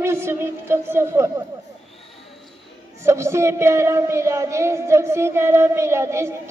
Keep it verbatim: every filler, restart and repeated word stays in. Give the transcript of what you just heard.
सुमित, कक्षा फोर। सबसे प्यारा मेरा देश, जग से न्यारा मेरा देश।